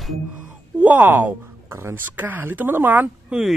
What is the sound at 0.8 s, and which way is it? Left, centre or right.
Speech, right.